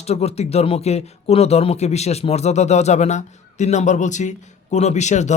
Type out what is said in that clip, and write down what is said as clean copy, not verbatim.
কর্তৃক কোনো ধর্মকে বিশেষ মর্যাদা দেওয়া যাবে না। 3 নম্বর বলছি, কোনো বিশেষ।